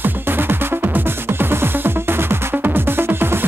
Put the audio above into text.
(no speech)